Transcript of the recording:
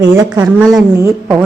వేద కర్మలన్నీ.